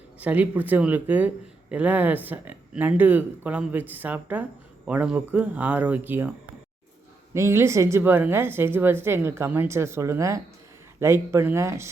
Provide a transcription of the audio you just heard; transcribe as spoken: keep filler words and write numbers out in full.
சளி பிடிச்சவங்களுக்கு எல்லாம் ச நண்டு குழம்பு வச்சு சாப்பிட்டா உடம்புக்கு ஆரோக்கியம். நீங்களும் செஞ்சு பாருங்கள். செஞ்சு பார்த்துட்டு எங்களுக்கு கமெண்ட்ஸில் சொல்லுங்கள். லைக் பண்ணுங்கள்.